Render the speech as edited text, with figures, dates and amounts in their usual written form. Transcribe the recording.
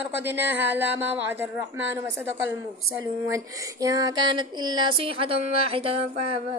مرقدنا هذا ما وعد الرحمن وصدق المرسلون. إن كانت إلا صيحة واحدة.